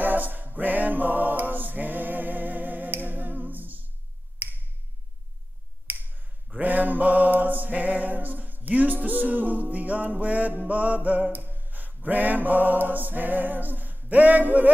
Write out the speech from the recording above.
Grandma's hands. Grandma's hands used to soothe the unwed mother. Grandma's hands, they would.